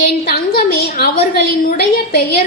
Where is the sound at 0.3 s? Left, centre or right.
Left.